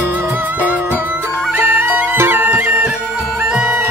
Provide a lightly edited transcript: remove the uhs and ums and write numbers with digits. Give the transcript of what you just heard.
(no speech)